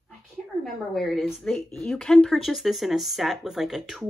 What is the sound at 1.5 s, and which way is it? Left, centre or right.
Speech, centre.